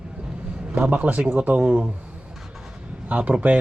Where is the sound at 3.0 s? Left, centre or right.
Right.